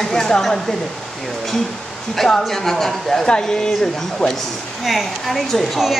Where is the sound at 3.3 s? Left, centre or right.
Centre.